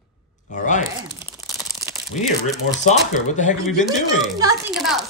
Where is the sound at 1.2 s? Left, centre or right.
Centre.